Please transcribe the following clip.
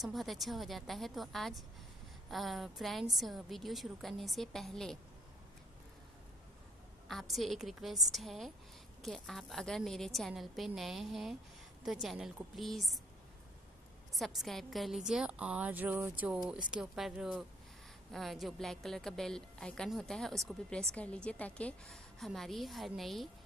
बहुत अच्छा हो जाता है। तो आज फ्रेंड्स, वीडियो शुरू करने से पहले आपसे एक रिक्वेस्ट है कि आप अगर मेरे चैनल पे नए हैं तो चैनल को प्लीज़ सब्सक्राइब कर लीजिए और जो उसके ऊपर जो ब्लैक कलर का बेल आइकन होता है उसको भी प्रेस कर लीजिए ताकि हमारी हर नई।